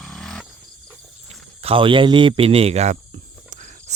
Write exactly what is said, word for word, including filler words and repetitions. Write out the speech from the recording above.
เขายายลีปีนี้ครับ